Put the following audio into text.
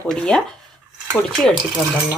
பொடியாக பொடிச்சு எடுத்துகிட்டு வந்துடலாம்.